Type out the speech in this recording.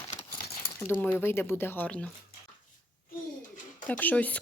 Думаю, вийде, буде гарно. Так що ось.